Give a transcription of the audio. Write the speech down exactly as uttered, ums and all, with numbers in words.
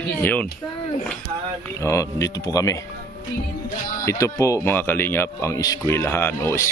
Yun. Oh, dito po kami. Ito po mga kalingap ang eskwelahan o.